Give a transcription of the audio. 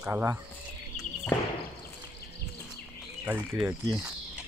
Καλά. Καλή Κυριακή.